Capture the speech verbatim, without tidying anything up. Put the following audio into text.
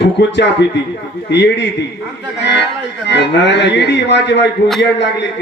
फुकून चहा पिती, येडी ती. येडी माझी बायको, येड लागली.